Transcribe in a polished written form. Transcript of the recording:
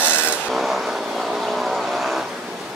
(no speech)